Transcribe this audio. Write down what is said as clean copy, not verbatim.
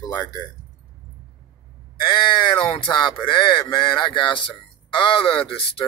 Like that. And on top of that, man, I got some other disturbing.